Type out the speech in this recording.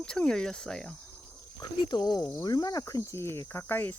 엄청 열렸어요. 크기도 얼마나 큰지 가까이.